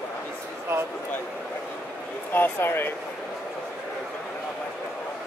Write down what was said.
Oh, sorry.